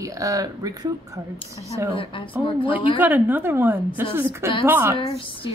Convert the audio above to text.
Recruit cards. I have some more what? You got another one. This is a good box.